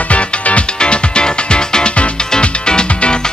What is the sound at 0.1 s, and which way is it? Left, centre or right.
Music, left.